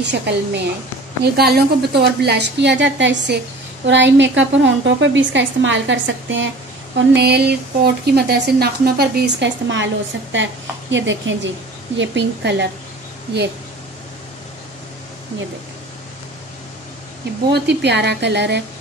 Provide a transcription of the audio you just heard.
शक्ल में है। ये गालों को बतौर ब्लश किया जाता है इससे, और आई मेकअप और होंठों पर भी इसका इस्तेमाल कर सकते हैं, और नेल कोट की मदद से नाखूनों पर भी इसका इस्तेमाल हो सकता है। ये देखें जी, ये पिंक कलर, ये देखें, ये बहुत ही प्यारा कलर है।